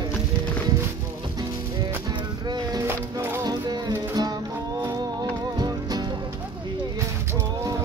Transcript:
En el reino del amor y en.